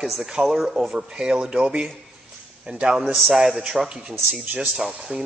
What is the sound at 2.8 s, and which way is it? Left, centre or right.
Speech, centre.